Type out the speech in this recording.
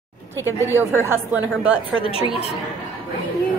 Take a video of her hustling her butt for the treat.